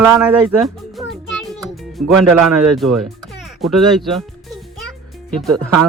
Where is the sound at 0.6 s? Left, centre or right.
Centre.